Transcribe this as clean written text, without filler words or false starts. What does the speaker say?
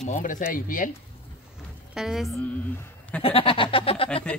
Hombre sea infiel. Tal vez.